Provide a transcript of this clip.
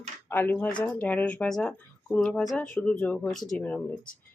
আলু ভাজা, ঢ্যাঁড়স ভাজা, কুমড়ো ভাজা, শুধু যোগ হয়েছে ডিমের অমলেট।